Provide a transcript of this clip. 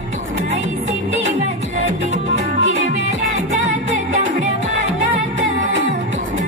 कोणाई city वाजली हिरव्या रानात तांबड्या मानात.